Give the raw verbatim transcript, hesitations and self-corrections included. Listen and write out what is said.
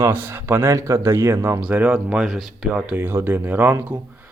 У нас панелька дає нам заряд майже з п'ятої години ранку.